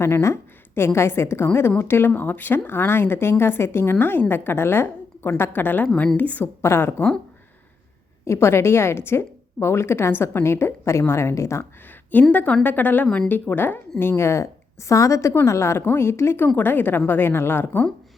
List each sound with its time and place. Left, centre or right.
0.0 s a woman's voice: left
6.6 s speech: left
8.2 s speech: left
12.3 s a woman's voice: left